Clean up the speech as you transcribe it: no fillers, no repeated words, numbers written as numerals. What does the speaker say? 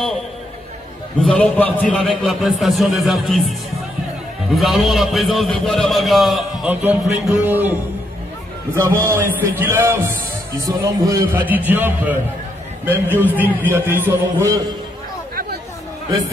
Nous allons partir avec la prestation des artistes. Nous avons la présence de Guadamaga, Antoine Flingo. Nous avons Instinct Killers, qui sont nombreux, Khadi Diop, même Diosdine Kouyaté, ils sont nombreux.